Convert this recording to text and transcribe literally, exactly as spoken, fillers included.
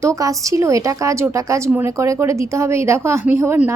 কাজ ছিল, এটা কাজ ওটা কাজ মনে করে করে দিতে হবে। এই দেখো আমি আবার না।